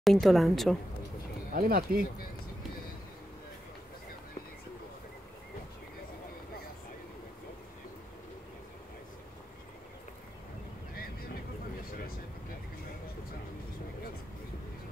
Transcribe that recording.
Quinto lancio. Ale Matti.